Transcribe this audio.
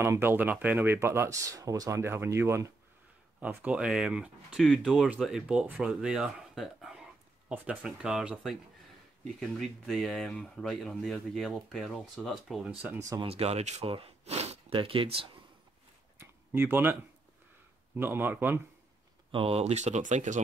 I'm building up anyway, but that's always handy to have a new one. I've got two doors that he bought for there that off different cars. I think you can read the writing on there, the yellow pearl, so that's probably been sitting in someone's garage for decades. New bonnet, not a Mark 1, or at least I don't think it's a